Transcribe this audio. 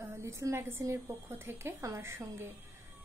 Little ম্যাগাজিনের পক্ষ থেকে আমার সঙ্গে।